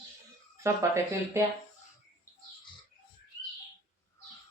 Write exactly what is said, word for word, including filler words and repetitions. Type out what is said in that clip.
चपात्या केलत्या.